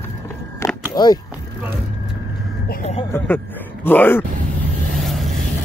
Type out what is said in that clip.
Ay.